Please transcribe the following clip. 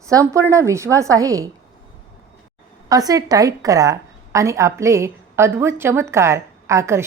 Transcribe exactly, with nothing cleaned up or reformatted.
संपूर्ण विश्वास आहे असे टाईप करा आणि आपले अद्भुत चमत्कार आकर्षित.